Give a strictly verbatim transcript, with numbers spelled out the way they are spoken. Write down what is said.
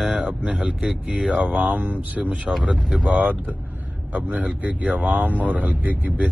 अपने हलके की आवाम से मुशावरत के बाद अपने हलके की आवाम और हलके की।